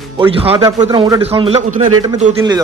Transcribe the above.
और यहाँ पे आपको इतना मोटा डिस्काउंट मिला, उतने रेट में 2-3 ले जाओ।